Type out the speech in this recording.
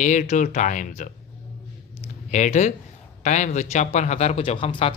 8 times, 8 times 56,000 को जब हम 7।